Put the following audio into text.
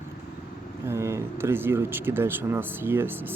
Три зірочки далі у нас є.